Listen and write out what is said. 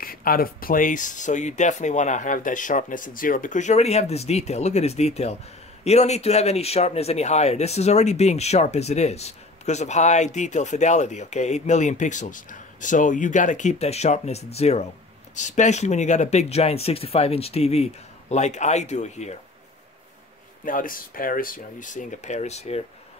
out of place. So you definitely want to have that sharpness at zero because you already have this detail. Look at this detail. You don't need to have any sharpness any higher. This is already being sharp as it is because of high detail fidelity, okay, 8 million pixels. So you got to keep that sharpness at zero, especially when you got a big giant 65-inch TV like I do here. Now this is Paris, you know, you're seeing a Paris here.